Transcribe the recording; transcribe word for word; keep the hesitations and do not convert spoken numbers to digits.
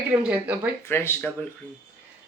Cream છે તો ભાઈ? Fresh double cream.